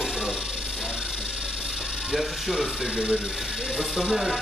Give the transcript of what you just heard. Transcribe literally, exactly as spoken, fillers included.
Сразу. Я же еще раз тебе говорю. Выставляю.